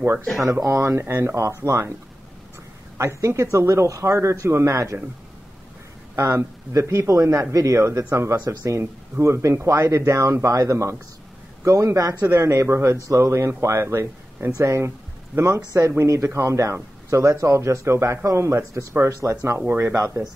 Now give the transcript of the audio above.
Works kind of on and offline. I think it's a little harder to imagine the people in that video that some of us have seen who have been quieted down by the monks, going back to their neighborhood slowly and quietly and saying, the monks said we need to calm down, so let's all just go back home, let's disperse, let's not worry about this.